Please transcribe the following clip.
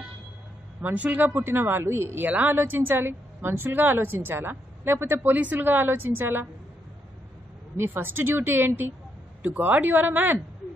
మనుషులుగా పుట్టిన వాళ్ళు ఎలా ఆలోచించాలి? మనుషులుగా ఆలోచించాలా లేకపోతే పోలీసులుగా ఆలోచించాలా? మీ ఫస్ట్ డ్యూటీ ఏంటి? To God you are a man.